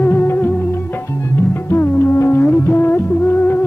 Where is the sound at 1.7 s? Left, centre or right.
Left.